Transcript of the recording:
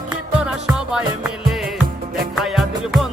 তোরা সবাই মিলে দেখায়া দিল।